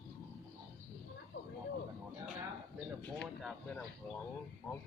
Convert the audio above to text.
แม่น้ำโขงมาจากแม่น้ำของของ